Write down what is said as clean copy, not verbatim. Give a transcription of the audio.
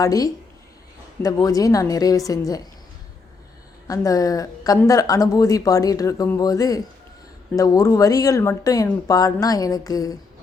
பாடி இந்த பூஜையை நான் நிறைவு செஞ்சேன். அந்த கந்தர் அனுபூதி பாடிட்டு இருக்கும்போது இந்த ஒரு வரிகள் மட்டும் எனக்கு பாடினா எனக்கு.